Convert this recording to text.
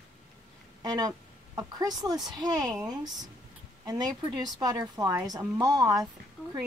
And a chrysalis hangs, and they produce butterflies. A moth